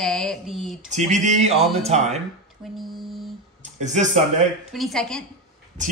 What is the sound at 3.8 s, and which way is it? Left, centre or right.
Speech, right.